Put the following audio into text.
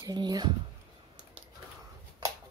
Itu dia.